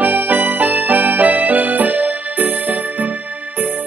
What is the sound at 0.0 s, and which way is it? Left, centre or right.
Music, right.